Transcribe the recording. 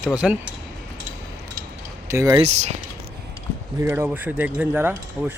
দেখতে পাচ্ছেন। তো গাইস, ভিডিওটা অবশ্যই দেখবেন যারা অবশ্যই।